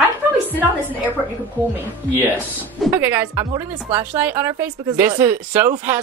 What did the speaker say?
I could probably sit on this in the airport and you could pull me. Yes. Okay guys, I'm holding this flashlight on our face because this is Soph has